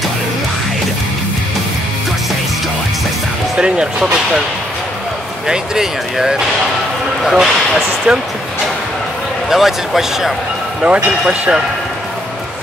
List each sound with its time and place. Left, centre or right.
3.5 s speech: centre
5.5 s speech: centre
9.5 s speech: centre
10.8 s speech: right